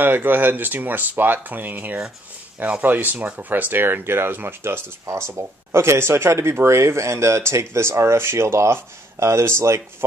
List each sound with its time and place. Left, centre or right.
0.0 s speech: right